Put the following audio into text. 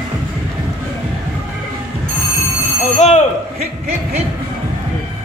Oh, kick, kick, kick.